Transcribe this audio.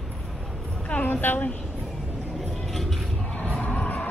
Kamu tahu.